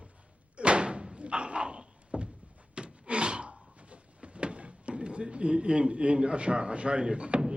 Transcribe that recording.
İn, in aşağı, aşağı in.